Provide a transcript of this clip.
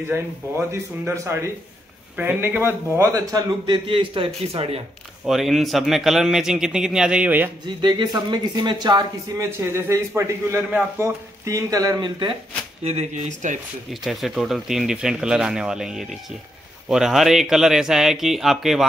Design बहुत ही सुंदर साड़ी, पहनने के बाद बहुत अच्छा लुक देती है इस टाइप की साड़ियाँ। और इन सब में कलर मैचिंग कितनी कितनी आ जाएगी भैया? जी देखिए, सब में किसी में 4 किसी में 6, जैसे इस पर्टिकुलर में आपको 3 कलर मिलते हैं। ये देखिए इस टाइप से, इस टाइप से total 3 different colour आने वाले हैं। ये देखिए, और हर एक कलर ऐसा है कि आपके वहाँ।